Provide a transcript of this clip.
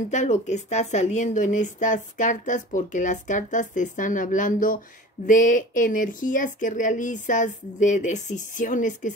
Lo que está saliendo en estas cartas, porque las cartas te están hablando de energías que realizas, de decisiones que